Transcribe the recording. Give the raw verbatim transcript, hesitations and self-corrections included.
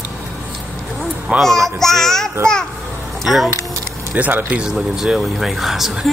Mine look like a jail, though. You hear me? This how the pizzas look in jail when you make mine.